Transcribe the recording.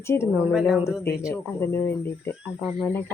ഇരുന്നോളൂല്ലോ വൃത്തിയിൽ, അതിന് വേണ്ടിയിട്ട്. അപ്പം അമ്മേനെ.